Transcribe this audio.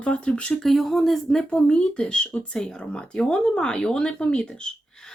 Два-три пшика, його не помітиш, оцей аромат. Його немає, його не помітиш.